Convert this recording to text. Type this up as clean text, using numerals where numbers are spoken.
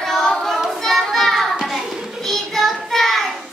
Zabawę i do tańca.